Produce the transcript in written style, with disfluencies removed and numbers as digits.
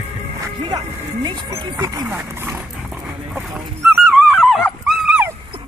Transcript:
Wieder, nicht Ficky Ficky machen.